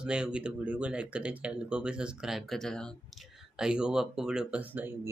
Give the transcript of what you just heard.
नहीं होगी तो वीडियो को लाइक कर दें, चैनल को भी सब्सक्राइब कर देना। I hope आपको वीडियो पसंद आई होगी।